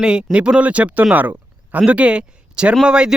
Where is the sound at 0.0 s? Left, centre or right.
Centre.